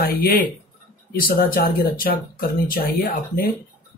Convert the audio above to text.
चाहिए, इस सदाचार की रक्षा करनी चाहिए अपने।